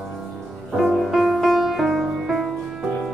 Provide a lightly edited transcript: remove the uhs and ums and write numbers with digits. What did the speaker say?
(no speech)